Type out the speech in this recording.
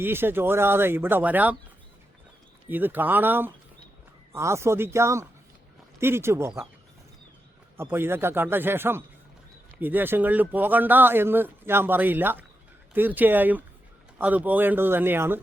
കീശ ചോരാതെ ഇവിടെ വരാം, ഇത് കാണാം, ആസ്വദിക്കാം, തിരിച്ചു പോകാം. അപ്പോൾ ഇതൊക്കെ കണ്ട ശേഷം വിദേശങ്ങളിൽ പോകണ്ട എന്ന് ഞാൻ പറയില്ല, തീർച്ചയായും അത് പോകേണ്ടത് തന്നെയാണ്.